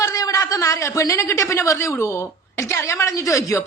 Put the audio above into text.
വെറുതെ വിടാത്ത നാറികൾ പെണ്ണിനെ കിട്ടിയ പിന്നെ വെറുതെ വിടുവോ? എനിക്ക് അറിയാൻ പറഞ്ഞിട്ട് ചോദിക്കുവോ?